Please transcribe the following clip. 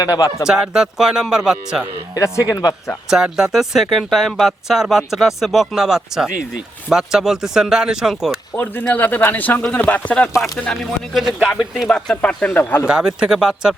একটা বাচ্চা। চার দাঁত, কয় নাম্বার বাচ্চা? এটা সেকেন্ড বাচ্চা। চার দাঁতে সেকেন্ড টাইম বাচ্চা, আর বাচ্চাটা হচ্ছে বকনা বাচ্চা। জি জি। বাচ্চা বলতেছেন রানী শঙ্কর। অরিজিনাল যাতে রানী শঙ্কর, কিন্তু বাচ্চাটার পার্সেন্ট আমি মনে করি যে গাভীর থেকে বাচ্চার পার্সেন্টটা ভালো। গাভীর থেকে বাচ্চার।